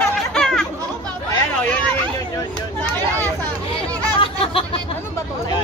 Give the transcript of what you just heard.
Ayan o, yun. Ano ba to?